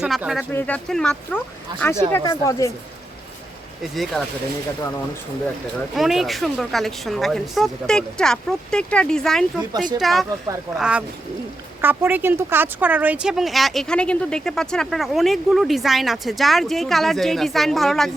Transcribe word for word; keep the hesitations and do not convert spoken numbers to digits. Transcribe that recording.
আপনারা পেয়ে যাচ্ছেন মাত্র আশি টাকা গজে। এই যে কালারটা দেখেন, এই কালারটা অনেক সুন্দর একটা কালার। অনেক সুন্দর কালেকশন দেখেন, প্রত্যেকটা প্রত্যেকটা ডিজাইন, প্রত্যেকটা কাপড়ে কিন্তু কাজ করা রয়েছে এবং এ- এখানে কিন্তু দেখতে পাচ্ছেন আপনারা অনেকগুলো ডিজাইন আছে, যার যেই কালার যেই ডিজাইন ভালো লাগবে।